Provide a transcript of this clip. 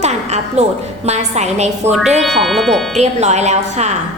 การอัปโหลดมาใส่ในโฟลเดอร์ของระบบเรียบร้อยแล้วค่ะ